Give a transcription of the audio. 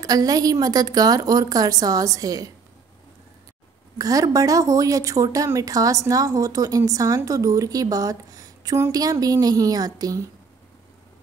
अल्लाह ही मददगार और कारसाज़ है। घर बड़ा हो या छोटा, मिठास ना हो तो इंसान तो दूर की बात, चींटियाँ भी नहीं आती।